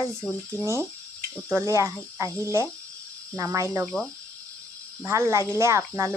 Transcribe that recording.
জোলখিনি উতলি আহিলে নামাই ল'ব। ভাল লাগিলে আপোনালোক।